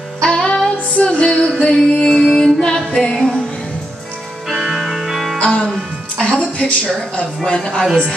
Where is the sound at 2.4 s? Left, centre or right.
Centre.